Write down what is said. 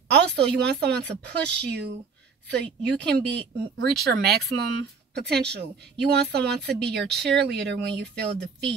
Also, you want someone to push you so you can reach your maximum potential. You want someone to be your cheerleader when you feel defeat.